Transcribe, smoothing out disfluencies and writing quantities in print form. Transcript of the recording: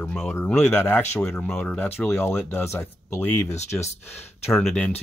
Motor. And really that actuator motor, that's really all it does, I believe, is just turn it into